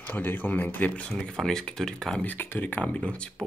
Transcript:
Togliere i commenti delle persone che fanno iscritto ricambi, iscritto ricambi, non si può.